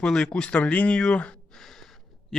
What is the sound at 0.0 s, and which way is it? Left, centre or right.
Speech, centre.